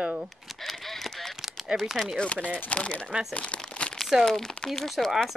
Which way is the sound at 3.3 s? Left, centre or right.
Left.